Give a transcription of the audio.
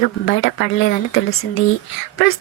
బయటపడలేదని తెలిసింది.